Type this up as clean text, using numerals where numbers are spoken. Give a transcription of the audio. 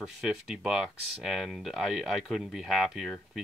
For 50 bucks, and I couldn't be happier.